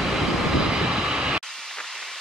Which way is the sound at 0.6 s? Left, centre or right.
Centre.